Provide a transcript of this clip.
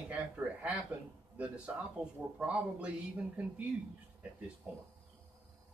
After it happened, the disciples were probably even confused at this point.